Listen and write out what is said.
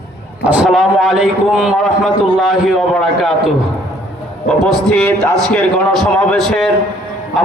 আসসালামু আলাইকুম রহমতুল্লাহি ওয়া বারাকাতুহু। উপস্থিত আজকের গণসমাবেশের।